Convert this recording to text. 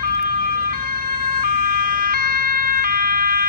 (no speech)